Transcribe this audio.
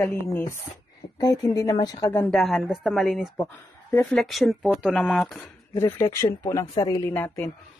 Malinis. Kahit hindi naman siya kagandahan, basta malinis po. Reflection po to ng mga reflection po ng sarili natin.